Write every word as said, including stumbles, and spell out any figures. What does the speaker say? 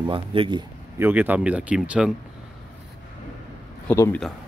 여기 요게 답니다. 김천 포도입니다.